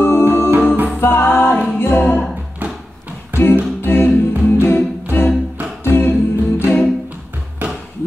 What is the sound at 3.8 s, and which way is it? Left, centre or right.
Music, left.